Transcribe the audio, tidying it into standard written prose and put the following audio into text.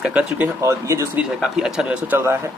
कर चुके हैं और ये जो सीरीज है काफ़ी अच्छा जो है सो चल रहा है।